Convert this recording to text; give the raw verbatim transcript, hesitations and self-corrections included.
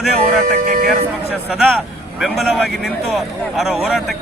ಹೋರಾಟಕ್ಕೆ ಕೆಆರ್ಎಸ್ ಪಕ್ಷ ಸದಾ ಬೆಂಬಲವಾಗಿ ನಿಂತು ಅವರ ಹೋರಾಟಕ್ಕೆ.